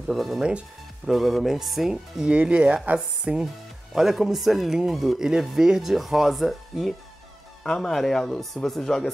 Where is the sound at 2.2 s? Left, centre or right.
Right.